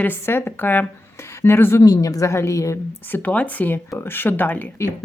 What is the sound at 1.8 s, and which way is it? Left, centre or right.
Speech, left.